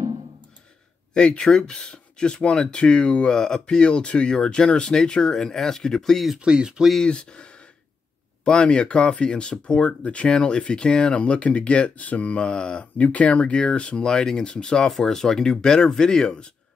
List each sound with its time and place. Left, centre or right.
1.1 s speech: left
6.4 s speech: right
7.0 s speech: left
12.9 s speech: left
14.0 s speech: centre